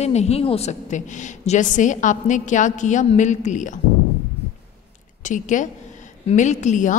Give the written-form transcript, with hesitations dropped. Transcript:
नहीं हो सकते। जैसे आपने क्या किया, मिल्क लिया, ठीक है, मिल्क लिया।